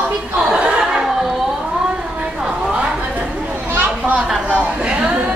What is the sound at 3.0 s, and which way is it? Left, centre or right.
Chatter, right.